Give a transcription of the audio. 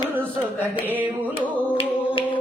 సుఖదేవులు.